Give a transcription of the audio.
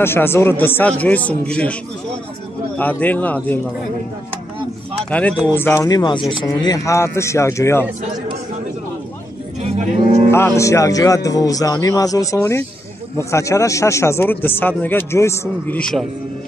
6200 ҷои сумгириш. Отдельно, отдельно. Яъне 12,5 ҳазор сомонӣ ҳардуш якҷоя. Ҳардуш якҷоя 12,5 ҳазор сомонӣ. Буқачара 6200 мега ҷои сумгириша.